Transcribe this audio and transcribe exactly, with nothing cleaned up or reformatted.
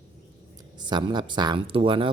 สำหรับ สาม ตัวนะ